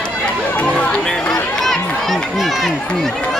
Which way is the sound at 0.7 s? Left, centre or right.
Centre.